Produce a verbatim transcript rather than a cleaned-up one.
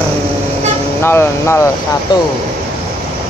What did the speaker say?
nol nol satu.